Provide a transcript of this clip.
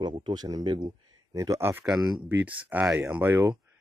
La kutosha ni mbegu inaitwa African Beats Eye ambayo.